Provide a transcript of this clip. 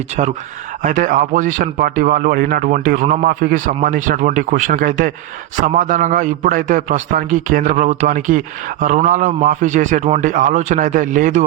ఇచ్చారు. అయితే opposition party వాళ్ళు అడిగినటువంటి రుణమాఫీకి సంబంధించినటువంటి క్వశ్చన్కి అయితే సమాధానంగా ఇప్పుడైతే ప్రస్తుతానికి కేంద్ర ప్రభుత్వానికి రుణాలను మాఫీ చేసేటువంటి ఆలోచన అయితే లేదు.